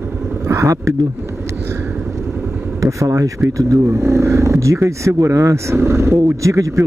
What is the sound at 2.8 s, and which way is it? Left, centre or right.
Speech, right.